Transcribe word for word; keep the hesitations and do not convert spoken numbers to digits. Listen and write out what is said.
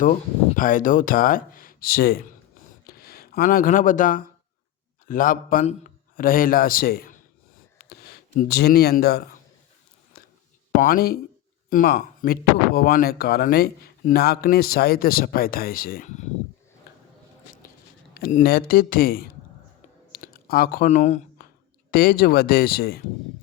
ફાયદો થાય છે. આના ઘણા બધા લાભ પણ રહેલા છે, જેની અંદર પાણીમાં મીઠું હોવાને કારણે નાકની સારી રીતે સફાઈ થાય છે. નેતિથી આંખોનું તેજ વધે છે.